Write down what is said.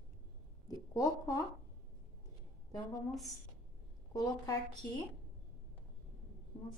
De coco, ó. Então, vamos colocar aqui. Vamos